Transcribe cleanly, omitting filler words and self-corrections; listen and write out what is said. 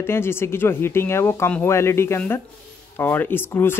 हैं, जिससे कि जो हीटिंग है वो कम हो एलईडी के अंदर। और स्क्रू से।